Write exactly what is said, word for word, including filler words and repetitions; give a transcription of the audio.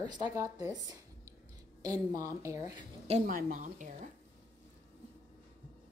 First, I got this in mom era, in my mom era.